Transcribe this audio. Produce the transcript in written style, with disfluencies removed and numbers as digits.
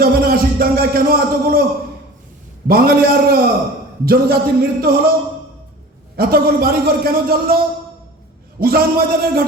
যাবে না। আশির দাঙ্গায় কেন এতগুলো বাঙালি আর জনজাতির মৃত্যু হলো? এতগুলো বাড়িঘর কেন জ্বললো? উজান ময়দানের ঘটনা।